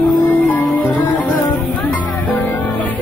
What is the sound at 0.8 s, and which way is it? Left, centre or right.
Music, left.